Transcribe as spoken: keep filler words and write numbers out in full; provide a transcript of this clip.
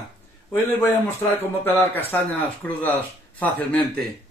Hoy les voy a mostrar cómo pelar castañas crudas fácilmente.